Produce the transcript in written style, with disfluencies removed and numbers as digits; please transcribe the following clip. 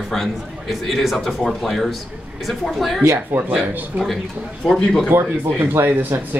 Friends. It is up to 4 players. Is it 4 players? Yeah, 4 players. Yeah. Okay. 4 people can play this at the same